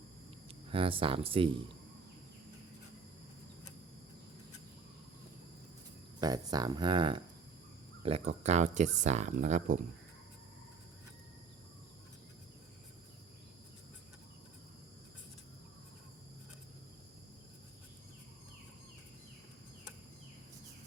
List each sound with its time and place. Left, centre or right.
0.7 s speech: right
6.1 s speech: centre